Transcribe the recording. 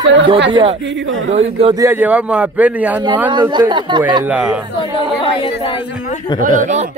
Dos días llevamos apenas y ya no anda usted. Vuela. Solo dos.